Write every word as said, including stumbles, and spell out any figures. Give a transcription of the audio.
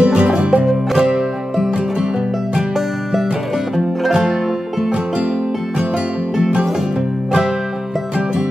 (no speech)